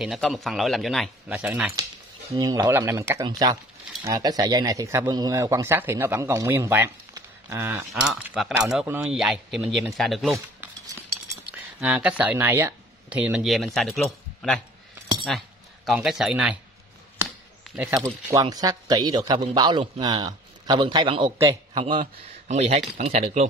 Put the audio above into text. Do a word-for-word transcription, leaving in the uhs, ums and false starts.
Thì nó có một phần lỗi lầm chỗ này là sợi này, nhưng lỗi lầm này mình cắt làm sao. À, cái sợi dây này thì Kha Vương quan sát thì nó vẫn còn nguyên vẹn, à, đó, và cái đầu nó nó như vậy thì mình về mình xài được luôn. À, cái sợi này á thì mình về mình xài được luôn. Ở đây, đây. Còn cái sợi này đây Kha Vương quan sát kỹ được, Kha Vương báo luôn, à, Kha Vương thấy vẫn ok, không có không có gì hết, vẫn xài được luôn.